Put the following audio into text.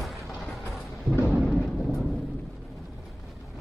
(no speech)